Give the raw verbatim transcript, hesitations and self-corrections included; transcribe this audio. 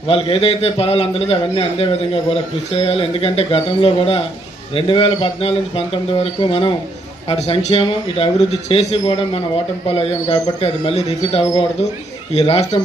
వాళ్ళకి ఏదైతే ఫలాలు అందలేదో అవన్నీ అందే విధంగా కూడా కృషి చేయాలి. ఎందుకంటే గతంలో కూడా రెండు వేల పద్నాలుగు నుంచి పంతొమ్మిది వరకు మనం అటు సంక్షేమం, ఇటు అభివృద్ధి చేసి కూడా మనం ఓటమి పాలు అయ్యాం కాబట్టి అది మళ్ళీ రిపీట్ అవ్వకూడదు. ఈ రాష్ట్రం.